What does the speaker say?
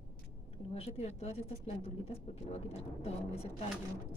Le voy a retirar todas estas plantulitas porque le voy a quitar todo ese tallo.